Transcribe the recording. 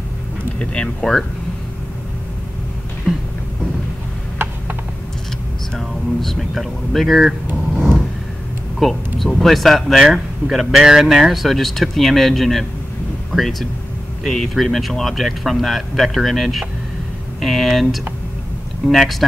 Hit import. So we'll just make that a little bigger. Cool. So we'll place that there. We've got a bear in there, so it just took the image and it creates a three-dimensional object from that vector image. And next